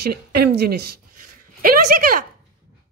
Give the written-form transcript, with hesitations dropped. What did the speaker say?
Şimdi ömdünüz. Elmas yakala.